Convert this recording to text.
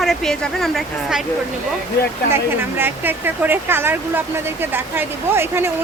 পেয়ে যাবেন। আমরা একটা সাইড করে নেব। দেখেন, আমরা একটা একটা করে কালারগুলো আপনাদেরকে দেখাই দিব। এখানে।